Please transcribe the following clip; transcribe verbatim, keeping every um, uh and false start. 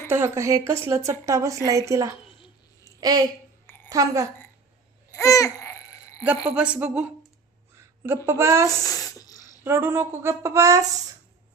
तर का हे कसलं चट्टा बसलाय तिला. ए थांब गा, गप्प बस बघू, गप्प बस, रडू नको, गप्प बस.